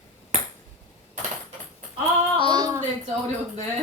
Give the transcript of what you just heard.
아, 어려운데, 진짜 어려운데.